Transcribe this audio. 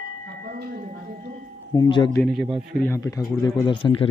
Home जग देने के बाद फिर यहाँ पे ठाकुर देव को दर्शन करें।